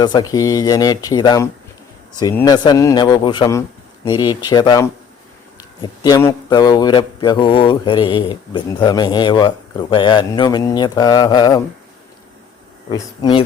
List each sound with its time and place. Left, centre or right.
0.0 s speech: centre
12.9 s speech: centre